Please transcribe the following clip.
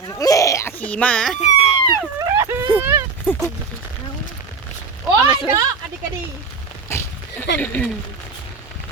เนี่ยขี่มา โอ้ยเนาะอันนี้ก็ดี